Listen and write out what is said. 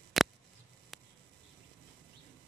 (no speech)